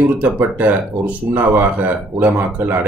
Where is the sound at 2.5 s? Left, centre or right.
Right.